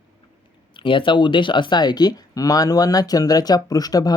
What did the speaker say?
याचा उद्देश असा आहे की मानवांना चंद्राच्या पृष्ठभागावर.